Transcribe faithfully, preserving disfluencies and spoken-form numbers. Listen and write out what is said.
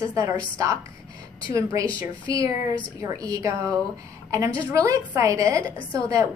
That are stuck, to embrace your fears, your ego, and I'm just really excited so that